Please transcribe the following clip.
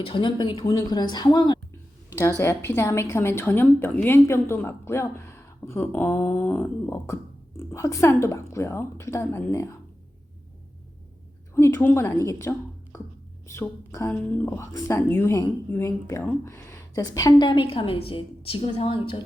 전염병이 도는 그런 상황을. 자, 그래서 epidemic 하면 전염병, 유행병도 맞고요. 뭐 확산도 맞고요. 둘 다 맞네요. 흔히 좋은 건 아니겠죠? 급속한 뭐 확산, 유행, 유행병. 그래서 팬데믹 하면 이제 지금 상황이죠.